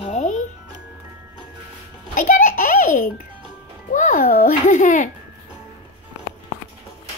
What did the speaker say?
I got an egg. Whoa.